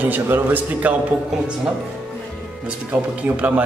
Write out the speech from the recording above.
Gente, agora eu vou explicar um pouco como que é seu nome? Vou explicar um pouquinho pra Maria.